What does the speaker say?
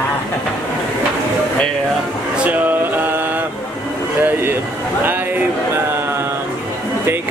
Yeah. So I take.